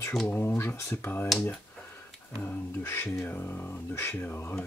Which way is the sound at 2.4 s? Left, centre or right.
Left.